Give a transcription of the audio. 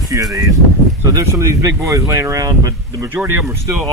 A few of these. So there's some of these big boys laying around, but the majority of them are still